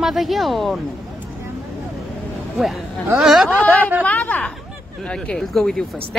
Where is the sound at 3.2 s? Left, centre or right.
Centre.